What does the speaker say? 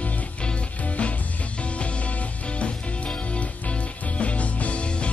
(no speech)